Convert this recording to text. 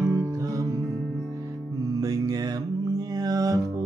Thầm mình em nghe.